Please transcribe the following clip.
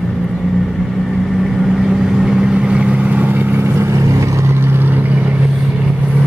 (no speech)